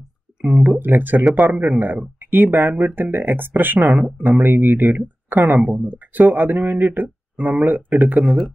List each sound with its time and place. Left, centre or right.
0.4 s speech: right
8.2 s speech: centre